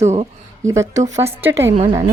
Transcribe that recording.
ಇವತ್ತು first time ನಾನು.